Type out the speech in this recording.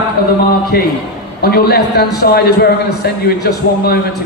Of the marquee. On your left-hand side is where I'm going to send you in just one moment to